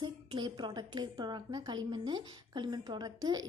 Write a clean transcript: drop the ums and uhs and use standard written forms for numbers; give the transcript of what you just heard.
Clay product. Clay ப்ராடக்ட்னா களிமண் product.